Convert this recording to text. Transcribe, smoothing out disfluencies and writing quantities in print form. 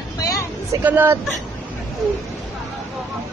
Si Kulot.